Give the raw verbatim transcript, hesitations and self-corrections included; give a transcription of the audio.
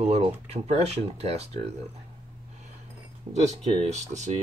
A little compression tester that I'm just curious to see.